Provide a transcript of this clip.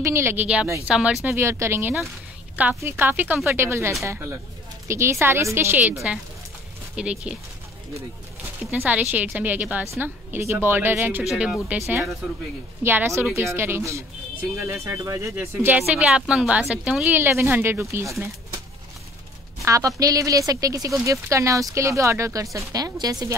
भी नहीं लगेगी, आप समर्स में वियर करेंगे ना, काफ़ी काफ़ी कंफर्टेबल रहता है। कलर। देखिए ये सारे इसके शेड्स हैं, ये देखिए कितने सारे शेड्स हैं भैया के पास ना। ये देखिए बॉर्डर है, छोटे छोटे बूटे से हैं। 1100 रुपए के। 1100 रुपीज़ का रेंज। सिंगल है, सेट वाइज है, जैसे भी आप मंगवा सकते हैं, ओनली 1100 रुपीज़ में। आप अपने लिए भी ले सकते हैं, किसी को गिफ्ट करना है उसके लिए भी ऑर्डर कर सकते हैं, जैसे भी।